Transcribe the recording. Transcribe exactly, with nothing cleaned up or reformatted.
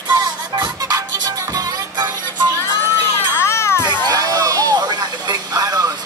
Big Lotto, pouring out the big bottles.